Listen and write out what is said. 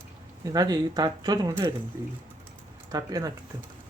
나중에 다 조정을 해야 됩니다. 다 빼놨기 때문에.